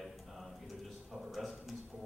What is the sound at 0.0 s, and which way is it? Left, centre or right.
Music, centre.